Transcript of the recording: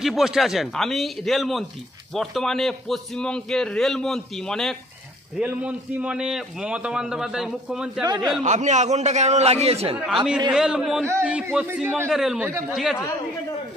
কি পোস্টে আছেন? আমি রেলমন্ত্রী, বর্তমানে পশ্চিমবঙ্গের রেলমন্ত্রী, মানে রেলমন্ত্রী মানে মমতা বন্দ্যোপাধ্যায় মুখ্যমন্ত্রী, আমি রেলমন্ত্রী। আপনি আগুনটা কেন লাগিয়েছেন? আমি রেলমন্ত্রী, পশ্চিমবঙ্গের রেলমন্ত্রী, ঠিক আছে।